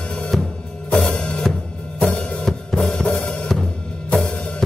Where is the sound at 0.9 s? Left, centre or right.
Centre.